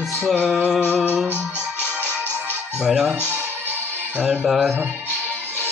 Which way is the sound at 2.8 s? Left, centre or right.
Centre.